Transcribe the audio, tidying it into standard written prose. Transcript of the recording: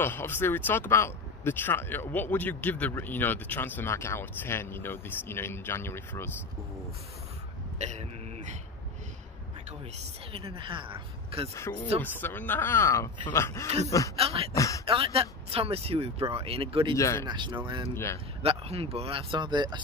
Obviously, we talk about what would you give the, you know, the transfer market out of 10? You know, this, you know, in January for us. Oof. I go with 7.5. Because 7.5. Because I like that Thomas who we brought in, a good international. That Hungbo, I saw.